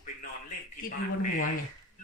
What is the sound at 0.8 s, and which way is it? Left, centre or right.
Speech, left.